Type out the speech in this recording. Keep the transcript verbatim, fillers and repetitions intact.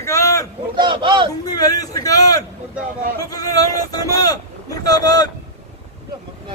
सरकार मुर्दाबाद। गूंगी बहरी सरकार मुर्दाबाद। प्रोफेसर रामलाल शर्मा मुर्दाबाद।